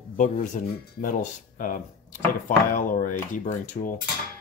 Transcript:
Boogers and metals, take a file or a deburring tool.